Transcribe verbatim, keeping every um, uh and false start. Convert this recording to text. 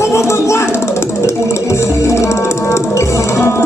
พวกมึงวะ